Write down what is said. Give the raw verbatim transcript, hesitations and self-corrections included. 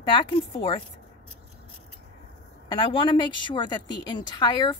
Back and forth. And I want to make sure that the entire